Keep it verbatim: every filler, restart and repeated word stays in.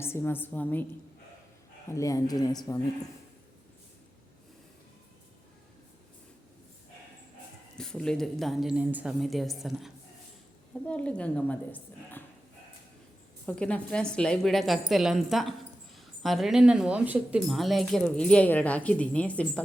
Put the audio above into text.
ನರಸಿಂಹಸ್ವಾಮಿ, ಅಲ್ಲಿ ಆಂಜನೇಯ ಸ್ವಾಮಿ. ಫುಲ್ ಇದು ಇದು ಆಂಜನೇಯನ ಸ್ವಾಮಿ ದೇವಸ್ಥಾನ, ಅದು ಅಲ್ಲಿ ಗಂಗಮ್ಮ ದೇವಸ್ಥಾನ. ಓಕೆನಾ ಫ್ರೆಂಡ್ಸ್, ಲೈವ್ ಬಿಡೋಕ್ಕಾಗ್ತಾಯಿಲ್ಲ ಅಂತ ಆಲ್ರೆಡಿ ನಾನು ಓಂ ಶಕ್ತಿ ಮಾಲೆ ಹಾಕಿರೋ ವೀಡಿಯೋ ಎರಡು ಹಾಕಿದ್ದೀನಿ ಸಿಂಪಲ್.